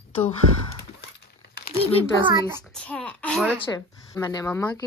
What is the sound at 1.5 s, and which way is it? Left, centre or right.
Crumpling, left.